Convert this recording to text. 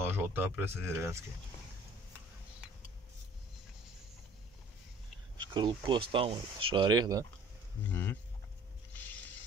Желтая пресса деревенский. Шкарлупу оставим, что орех, да? Угу.